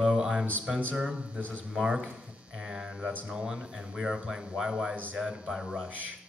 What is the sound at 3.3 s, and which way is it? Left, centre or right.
Speech, centre.